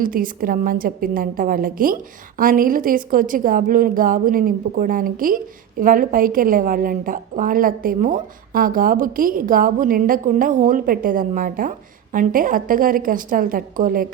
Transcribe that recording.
తీసుకురమ్మని చెప్పిందంట వాళ్ళకి. ఆ నీళ్ళు తీసుకొచ్చి గాబుని నింపుకోవడానికి వాళ్ళు పైకి వెళ్ళే వాళ్ళంట. వాళ్ళ అత్తేమో ఆ గాబుకి గాబు నిండకుండా హోల్ పెట్టేదన్నమాట. అంటే అత్తగారి కష్టాలు తట్టుకోలేక.